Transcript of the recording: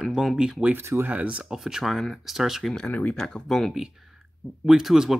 And Bumblebee. Wave 2 has Alphatron, Starscream, and a repack of Bumblebee. Wave 2 is what